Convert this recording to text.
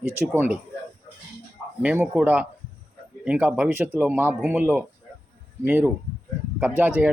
ఇచ్చుకోండి. మేము కూడా ఇంకా భవిష్యత్తులో మా భూముల్లో మీరు కబ్జా.